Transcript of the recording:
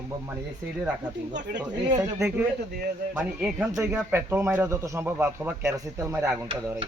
সম্ভব মানে এই সাইডে রাখা ছিল, তো এই সাইড থেকে মানে এখান থেকে পেট্রোল মাইরা যত সম্ভব অথবা কেরোসিন তেল মাইরা আগুনটা ধরে।